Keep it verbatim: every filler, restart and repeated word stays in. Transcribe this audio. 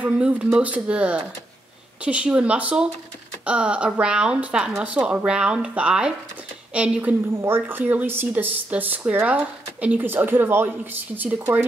Removed most of the tissue and muscle uh, around, fat and muscle around the eye, and you can more clearly see this the sclera, and you can could have all you can see the cornea.